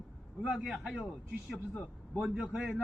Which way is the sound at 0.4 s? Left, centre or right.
Centre.